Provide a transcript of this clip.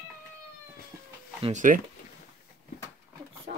Let me see. It's so